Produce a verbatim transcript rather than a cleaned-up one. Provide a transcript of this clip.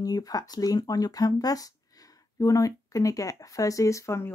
You perhaps lean on your canvas. You're not gonna get fuzzes from your